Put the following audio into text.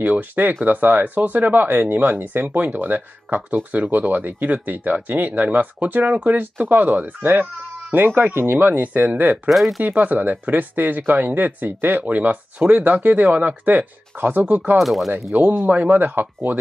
利用してください。そうすれば、22,000ポイントがね、獲得することができるっていった形になります。こちらのクレジットカードはですね、年会費22,000で、プライオリティパスがね、プレステージ会員でついております。それだけではなくて、家族カードがね、4枚まで発行で